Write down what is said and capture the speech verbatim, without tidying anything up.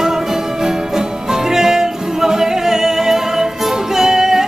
Grande como a